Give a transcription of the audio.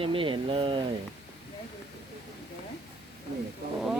ยังไม่เห็นเลย โอ้